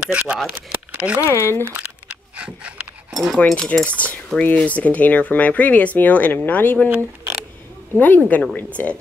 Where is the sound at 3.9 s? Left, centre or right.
Left.